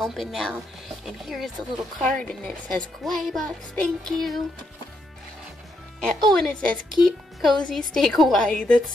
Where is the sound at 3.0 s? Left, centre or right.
Centre.